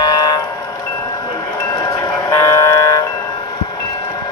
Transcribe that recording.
Volvió.